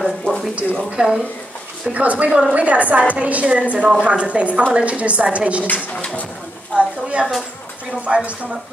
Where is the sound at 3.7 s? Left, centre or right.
Right.